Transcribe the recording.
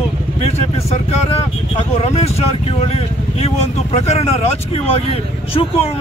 BJP ಸರ್ಕಾರ ಹಾಗೂ ರಮೇಶ್ ಜಾರಕಿಹೊಳಿ ಈ ಒಂದು ಪ್ರಕರಣ ರಾಜಕೀಯವಾಗಿ ಶಿವಕುಮಾರ್.